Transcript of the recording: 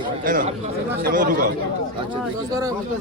তাই না? সেভাবে ঢুকাও।